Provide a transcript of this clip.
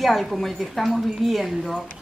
Como el que estamos viviendo.